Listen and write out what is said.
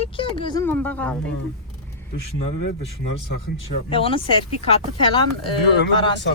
Ya gözüm onda kaldıydı. Dur şunları ver de şunları sakın şey yapma. Ve onun sertifikatı falan Diyor ömürlük. Garanti.